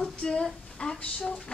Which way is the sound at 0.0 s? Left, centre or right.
Centre.